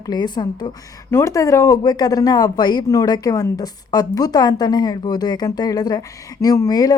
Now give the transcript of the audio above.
Place ಅಂತೂ ನೋಡ್ತಾ ಇದ್ರೆ ಹೋಗ್ಬೇಕಾದ್ರೆ ಆ ವೈಬ್ ನೋಡೋಕ್ಕೆ ಒಂದು ಅದ್ಭುತ ಅಂತಲೇ ಹೇಳ್ಬೋದು. ಯಾಕಂತ ಹೇಳಿದ್ರೆ ನೀವು ಮೇಲೆ.